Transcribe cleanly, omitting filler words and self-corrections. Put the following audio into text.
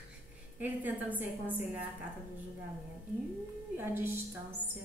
Ele tentando se reconciliar, a carta do julgamento. Ih, a distância.